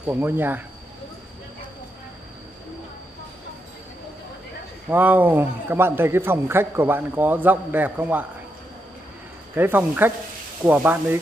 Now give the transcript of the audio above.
Của ngôi nhà. Wow, các bạn thấy cái phòng khách của bạn có rộng đẹp không ạ? Cái phòng khách của bạn ấy.